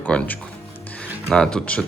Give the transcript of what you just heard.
Дракончику. На, тут ще.